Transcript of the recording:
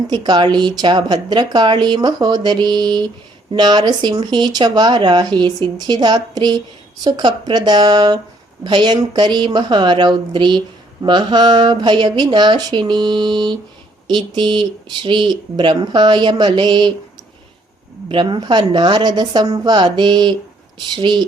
काली च भद्रकाली महोदरी नारसिंही च वाराही सिद्धिदात्री सुखप्रदा भयङ्करी महारौद्री महाभयविनाशिनी। इति श्री ब्रह्मायमले ब्रह्मनारदसंवादे श्री।